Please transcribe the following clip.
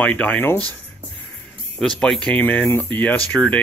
My dynos. This bike came in yesterday.